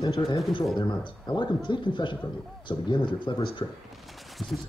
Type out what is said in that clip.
Enter and control their minds. I want a complete confession from you, so begin with your cleverest trick. This is